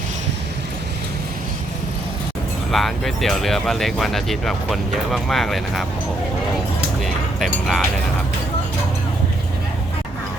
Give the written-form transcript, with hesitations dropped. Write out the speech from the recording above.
ร้านก๋วยเตี๋ยวเรือป้าเล็กวันอาทิตย์แบบคนเยอะมากๆเลยนะครับ โอ้โห นี่เต็มร้านเลยนะครับ